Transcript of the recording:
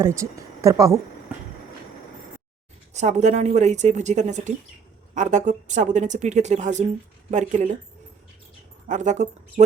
करायचे तर पाहू. साबुदाणा आणि वरईचे भजी करण्यासाठी अर्धा कप साबुदाण्याचं पीठ घेतले भाजून बारीक केलेलं, अर्धा कप.